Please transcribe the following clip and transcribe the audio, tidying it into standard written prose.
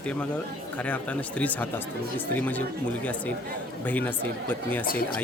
ते मग खऱ्या अर्थानं स्त्रीच हात असतो. म्हणजे स्त्री म्हणजे मुलगी असेल, बहीण असेल, पत्नी असेल, आई.